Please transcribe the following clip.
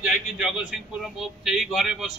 ଯାଇକି ଜଗତସିଂହପୁର ମୋ ସେଇ ଘରେ ବସି।